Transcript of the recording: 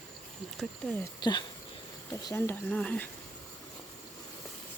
Kuj tuaj yuav txog rau sab nram no.